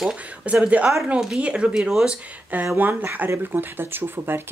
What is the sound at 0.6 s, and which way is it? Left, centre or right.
Speech, right.